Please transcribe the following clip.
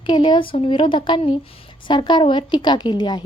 केले असून विरोधकांनी सरकारवर टीका केली आहे.